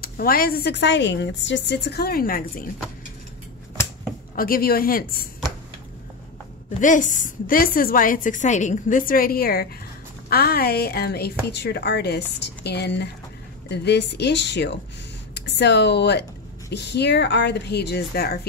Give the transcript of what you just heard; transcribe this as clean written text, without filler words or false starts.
Why is this exciting? It's a coloring magazine. I'll give you a hint. This is why it's exciting. This right here. I am a featured artist in this issue. So here are the pages that are